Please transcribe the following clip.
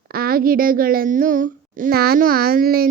ಆ ಗಿಡಗಳನ್ನು ನಾನು ಆನ್ಲೈನ್.